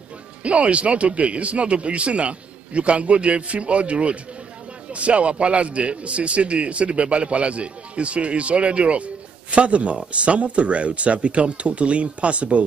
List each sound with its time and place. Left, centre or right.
0.4 s a man's voice: right